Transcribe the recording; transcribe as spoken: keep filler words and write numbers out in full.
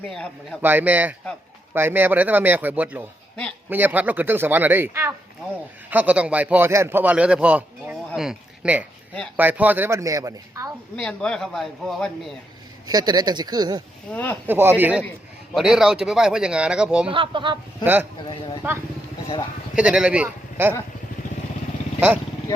แม่ครับมื้อนี้ครับ ไหวแม่ ครับ ไหวแม่บ่ได้แต่ว่าแม่ข่อยบดโล เนี่ย ไม่ใช่พัดเราเกิดตั้งสวรรค์อะเด้ อ้าว เอา เฮาก็ต้องไหวพ่อแทนเพราะว่าเหลือแต่พ่อ โอ้ครับ อืมแน่ เนี่ย ไหวพ่อจะได้วันแม่บัดนี้ เอา แม่นบ่ครับไหวเพราะว่าวันแม่ แค่จะได้จังสิคือเฮ้อ เออ เฮ้ยพอพี่เฮ้ยวันนี้เราจะไปไหว้พระยางานะครับผม ครับครับ นะ อะไรอะไร ไป ไม่ใช่ล่ะ เฮ็ดจะได้อะไรพี่ฮะฮะ